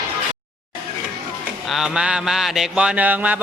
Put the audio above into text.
เอามา มา เด็ก ป.1 มา ป.